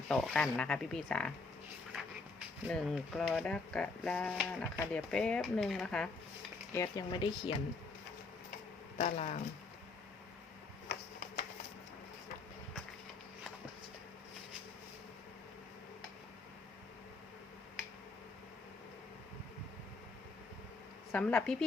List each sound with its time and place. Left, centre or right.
0.1 s speech: centre
2.6 s speech: centre
6.7 s speech: centre
9.0 s speech: left
21.1 s speech: centre